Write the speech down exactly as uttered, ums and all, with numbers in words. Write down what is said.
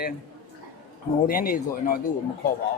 ငိုတင်းနေဆိုရင်တော့သူ့ကိုမခေါ်ပါဘူး။